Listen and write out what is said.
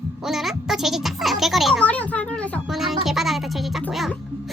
오늘은 또 질질 짰어요. 길거리에서. 마리오 잘 부르셔. 오늘은 길바닥에서 질질 짰고요.